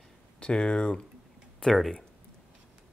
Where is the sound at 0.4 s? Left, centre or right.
Left.